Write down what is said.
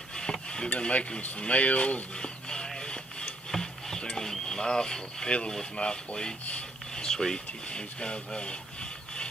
We've been making some nails and doing knife or peeling with knife blades. Sweet. Teaching these guys how to.